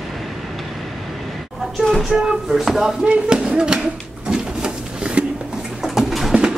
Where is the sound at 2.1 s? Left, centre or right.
Centre.